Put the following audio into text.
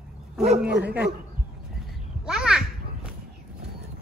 Mình nghe thử coi.